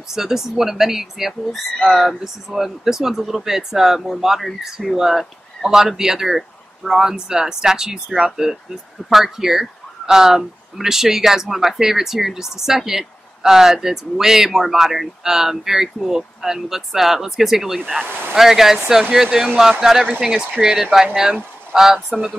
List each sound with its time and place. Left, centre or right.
0.1 s speech: centre
18.0 s speech: right
18.3 s speech: centre